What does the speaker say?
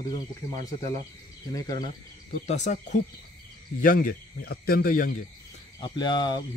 जाऊन कुठली माणसं त्याला हे नाही करणार. तो तसा खूप यंग आहे, म्हणजे अत्यंत यंग आहे. आपल्या.